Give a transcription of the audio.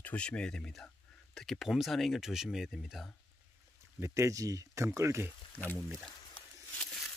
조심해야 됩니다. 특히 봄 산행을 조심해야 됩니다. 멧돼지 등끌개 나무입니다.